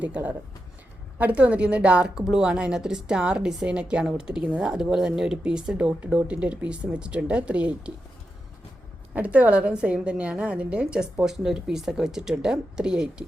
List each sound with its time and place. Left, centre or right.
0.0 s a woman's voice: centre
9.1 s a woman's voice: centre